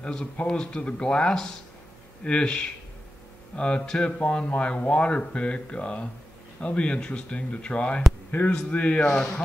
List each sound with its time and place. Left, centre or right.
0.0 s speech: centre
8.3 s speech: left